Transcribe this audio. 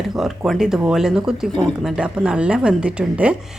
കൊണ്ട് ഇതുപോലെ ഒന്ന് കുത്തി നോക്കുന്നുണ്ട്. അപ്പോൾ നല്ല വെന്തിട്ടുണ്ട്.